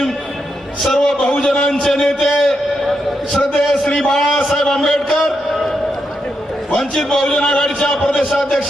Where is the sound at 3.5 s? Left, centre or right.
Centre.